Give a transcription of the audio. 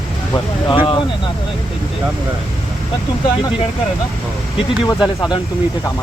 बरं. कोण आहे नातेवाईक त्यांचे? पण तुमचं आडनाव खेडकर आहे ना? किती दिवस झाले साधारण तुम्ही इथे कामाला?